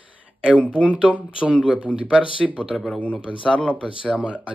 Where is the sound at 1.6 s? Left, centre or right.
Right.